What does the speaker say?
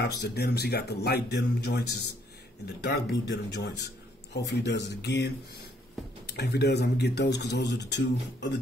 The denims, he got the light denim joints and the dark blue denim joints. Hopefully he does it again. If he does, I'm gonna get those because those are the two other